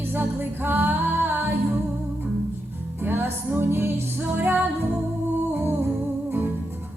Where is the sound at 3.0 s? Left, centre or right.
Right.